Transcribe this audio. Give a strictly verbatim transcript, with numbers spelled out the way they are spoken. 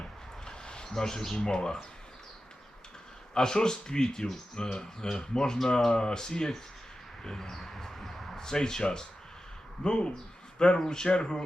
В наших умовах. А що з квітів е, е, можна сіяти е, в цей час? Ну, в першу чергу.